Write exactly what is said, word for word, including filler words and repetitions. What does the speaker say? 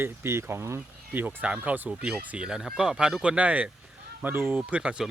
ปีของปี หกสาม เข้าสู่ปี หกสี่ แล้วนะครับ ก็พาทุกคนได้ มาดูพืชผักสวน